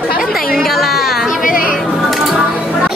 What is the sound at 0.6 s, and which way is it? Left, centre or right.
Music, centre.